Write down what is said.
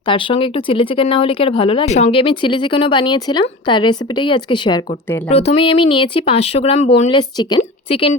তার সঙ্গে একটু চিলি চিকেন না হলে কি আর ভালো লাগে? সঙ্গে আমি চিলি চিকেনও বানিয়েছিলাম, তার রেসিপিটাই আজকে শেয়ার করতে এলাম। প্রথমেই আমি নিয়েছি 500 গ্রাম বোনলেস চিকেন। চিকেনটা।